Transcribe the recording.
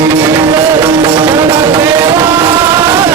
(no speech)